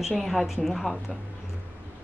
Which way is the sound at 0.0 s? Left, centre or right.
Centre.